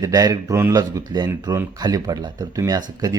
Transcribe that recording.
Direct ड्रोनलाच गुंतली आणि drone खाली पडला. तर तुम्ही असं कधी